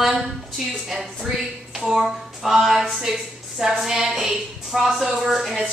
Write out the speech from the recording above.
1, 2, and 3, 4, 5, 6, 7, and 8. Crossover, and it's